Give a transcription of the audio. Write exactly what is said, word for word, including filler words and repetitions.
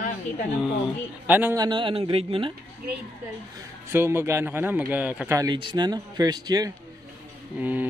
Kita ng pogi. Anong ano anong grade mo na? Grade twelve. So mag-ano ka na, mag uh, college na, no? First year. Mm.